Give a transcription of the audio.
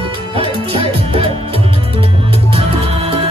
Hey, hey, hey.